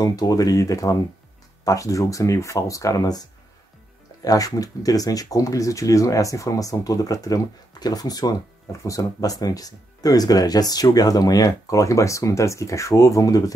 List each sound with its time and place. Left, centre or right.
0.0 s speech: left